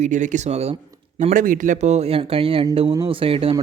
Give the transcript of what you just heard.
വീഡിയോയിലേക്ക് സ്വാഗതം. നമ്മുടെ വീട്ടിലപ്പോൾ കഴിഞ്ഞ 2-3 ദിവസമായിട്ട് നമ്മുടെ